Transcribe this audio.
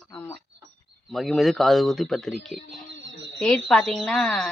ஆமாம். மகிமது காதுகுத்து பத்திரிக்கை. டேட் பார்த்தீங்கன்னா.